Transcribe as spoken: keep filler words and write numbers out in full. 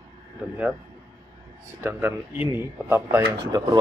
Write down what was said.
Anda lihat. Sedangkan ini peta-peta yang sudah berwarna.